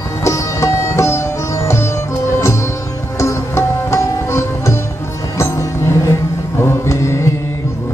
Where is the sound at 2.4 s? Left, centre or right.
Left.